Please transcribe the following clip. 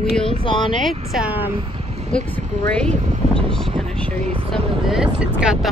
Wheels on it. Looks great. Just gonna show you some of this. It's got the